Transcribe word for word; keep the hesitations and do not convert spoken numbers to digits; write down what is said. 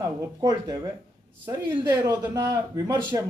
ನಾವು ಒಪ್ಕೊಳ್ತೇವೆ. ಸರಿ ಇಲ್ಲದೆ ಇರೋದನ್ನ ವಿಮರ್ಶೆ.